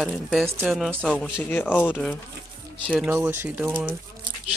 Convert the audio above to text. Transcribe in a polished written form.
To invest in her so when she get older, she'll know what she's doing.